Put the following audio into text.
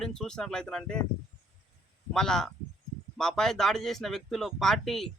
చూసినట్లయితేనంటే మళ్ళా మాపై దాడి చేసిన వ్యక్తులు పార్టీ.